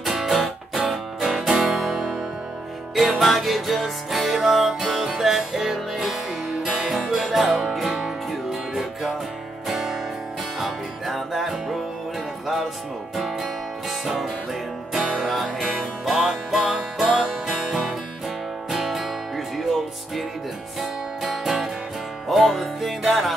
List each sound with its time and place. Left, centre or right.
0.0 s music: centre
13.1 s music: centre
16.6 s music: right
17.5 s music: centre